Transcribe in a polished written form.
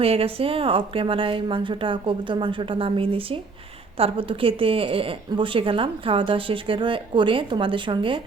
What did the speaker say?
হয়ে গেছে, অফ ক্যামেরায় মাংসটা, কবুতর মাংসটা নামিয়ে নিছি। তারপর তো খেতে বসে গেলাম। খাওয়া দাওয়া শেষ করে তোমাদের সঙ্গে।